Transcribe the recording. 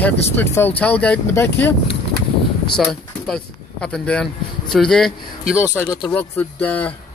Have the split fold tailgate in the back here, so both up and down through there. You've also got the Rockford.